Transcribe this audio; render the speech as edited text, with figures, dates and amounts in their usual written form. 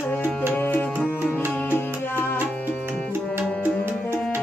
देहुरिया। Govind.